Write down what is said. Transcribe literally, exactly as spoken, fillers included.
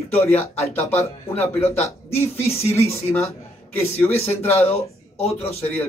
Victoria al tapar una pelota dificilísima que si hubiese entrado, otro sería el